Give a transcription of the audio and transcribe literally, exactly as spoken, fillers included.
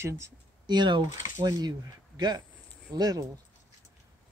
You know, when you got little.